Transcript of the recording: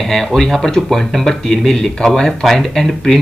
हैं। और यहाँ पर जो पॉइंट नंबर 3 में लिखा हुआ है find and print.